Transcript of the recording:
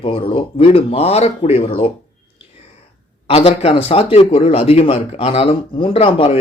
இருப்பவர்களோ வீடு மாறக்கூடியவர்களோ அதற்கான சாத்தியக்கூறுகள் அதிகமாக இருக்குது. ஆனாலும் மூன்றாம் பார்வை.